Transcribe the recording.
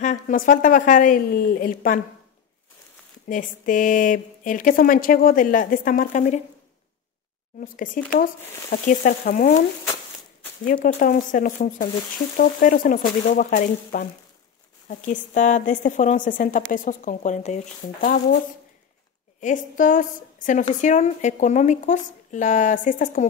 Ajá, nos falta bajar el pan. El queso manchego de esta marca, miren. Unos quesitos. Aquí está el jamón. Yo creo que ahorita vamos a hacernos un sándwichito, pero se nos olvidó bajar el pan. Aquí está, de este fueron 60 pesos con 48 centavos. Estos se nos hicieron económicos, las estas como